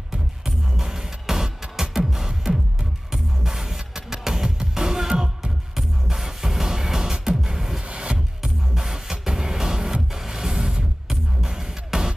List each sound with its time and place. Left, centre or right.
0.7 s music: centre
7.9 s music: right
8.4 s music: centre